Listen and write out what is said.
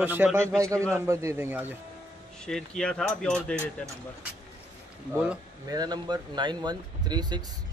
शहबाज भाई का भी नंबर दे देंगे आज। शेयर किया था, अभी और दे देते हैं नंबर। बोलो। मेरा नंबर 9136।